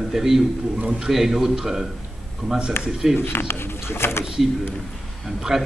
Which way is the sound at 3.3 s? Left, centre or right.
Left.